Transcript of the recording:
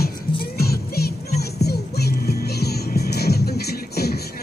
And make big noise to wake the dead.